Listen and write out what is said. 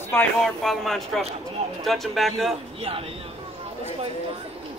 Fight hard, follow my instructions. Touch them back up.